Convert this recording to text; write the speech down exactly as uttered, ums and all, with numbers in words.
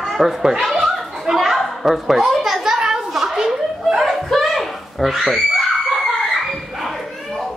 Earthquake. Right now? Earthquake. Oh, that's that I was rocking? Earthquake! Earthquake.